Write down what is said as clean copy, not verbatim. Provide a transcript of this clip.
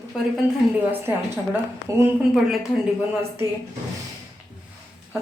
दुपारी पण थंडी वाजते आमच्याकडं, ऊन पण पडले, थंडी पण वाजते.